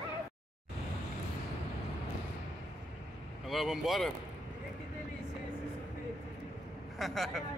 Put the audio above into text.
Agora vamos embora? Que delícia esse sorvete.